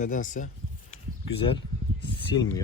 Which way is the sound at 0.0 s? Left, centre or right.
Left.